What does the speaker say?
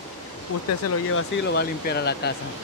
Usted se lo lleva así y lo va a limpiar a la casa.